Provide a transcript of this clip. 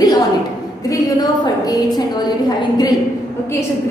On it. Grill, you know, for gates and all, you'll be having grill. Okay, so